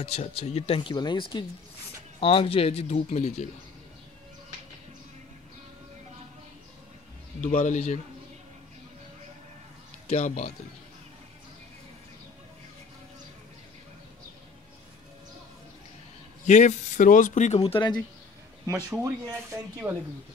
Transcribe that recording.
अच्छा, ये टंकी वाले हैं। इसकी आंख जो है जी धूप में लीजिएगा, दोबारा लीजिएगा। क्या बात है जी। ये फिरोजपुरी कबूतर हैं जी, मशहूर ये है टंकी वाले कबूतर।